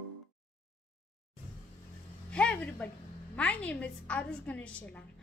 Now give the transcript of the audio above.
Hey everybody, my name is Aarush Ganesh Shelar.